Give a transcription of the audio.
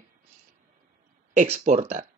Exportar.